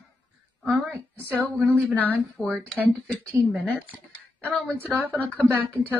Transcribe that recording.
All right, so we're going to leave it on for 10 to 15 minutes, and I'll rinse it off and I'll come back and tell